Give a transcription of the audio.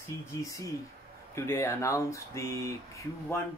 CGC today announced the Q1